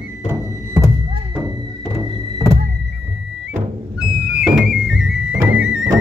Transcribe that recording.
(no speech)